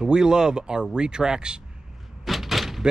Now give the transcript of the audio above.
We love our Retrax.